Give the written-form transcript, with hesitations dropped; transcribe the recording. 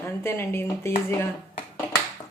అంతేనండి, ఇంత ఈజీగా.